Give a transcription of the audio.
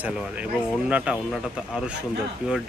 সালোয়ার এবং ওড়নাটা তো আরো সুন্দর, পিওর।